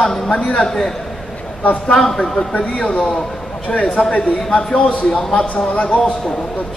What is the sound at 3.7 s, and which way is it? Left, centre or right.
A man's voice, left.